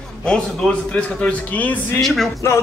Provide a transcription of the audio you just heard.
11, 12, 13, 14, 15. 20 mil. Não,